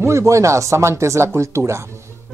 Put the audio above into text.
Muy buenas, amantes de la cultura.